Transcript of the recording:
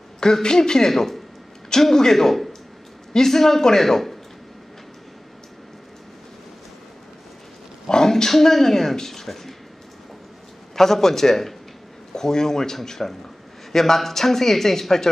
그래서 필리핀에도, 중국에도, 이슬람권에도 엄청난 영향을 미칠 수가 있어요. 다섯 번째, 고용을 창출하는 것. 이게 창세기 1장 28절.